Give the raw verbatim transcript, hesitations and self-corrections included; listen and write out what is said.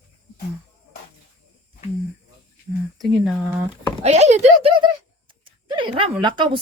Mm. Mm. Mm. Sige na. Ay, ay, dire, dire, dire. Dire, ra mo lakaw.